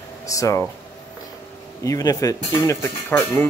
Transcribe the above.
So even if the cart moves.